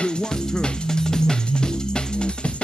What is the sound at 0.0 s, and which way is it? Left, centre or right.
Music, left.